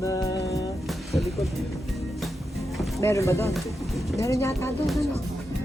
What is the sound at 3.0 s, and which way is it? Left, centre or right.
Speech, centre.